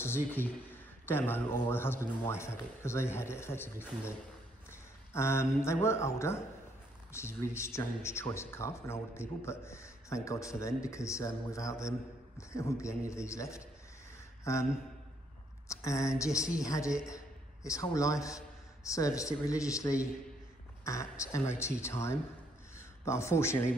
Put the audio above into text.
Suzuki demo, or the husband and wife had it, because they had it effectively from new. They were older, which is a really strange choice of car for an older people, but thank God for them, because without them, there wouldn't be any of these left. And yes, he had it his whole life, serviced it religiously at MOT time, but unfortunately,